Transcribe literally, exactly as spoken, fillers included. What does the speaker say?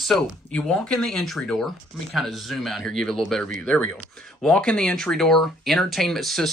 So you walk in the entry door. Let me kind of zoom out here, give you a little better view. There we go. Walk in the entry door, entertainment system.